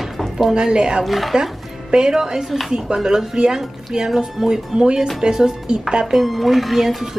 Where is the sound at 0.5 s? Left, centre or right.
Centre.